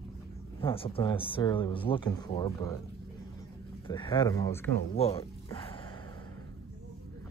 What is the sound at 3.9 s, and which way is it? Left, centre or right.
Speech, centre.